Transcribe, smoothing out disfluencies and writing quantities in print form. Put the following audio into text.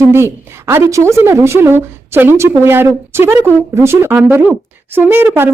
అది చూసిన ఋషులు చలించిపోయారు. చివరకు ఋషులు అందరూ సుమేరు.